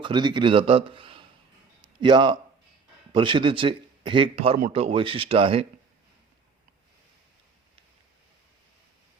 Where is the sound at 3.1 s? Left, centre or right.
Right.